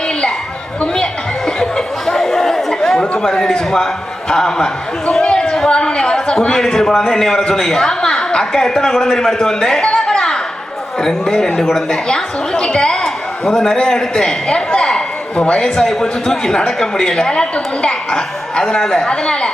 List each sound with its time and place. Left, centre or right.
1.5 s chatter: centre
3.4 s a man's voice: centre